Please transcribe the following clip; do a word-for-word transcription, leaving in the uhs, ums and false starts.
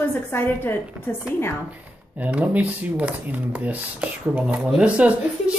Excited to, to see now. And let me see what's in this Scribblenaut one. This says